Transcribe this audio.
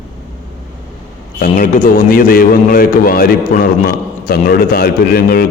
തങ്ങൾക്ക് തോന്നിയ ദൈവങ്ങളെയൊക്കെ വാരിപ്പുണർന്ന, തങ്ങളുടെ താല്പര്യങ്ങൾ.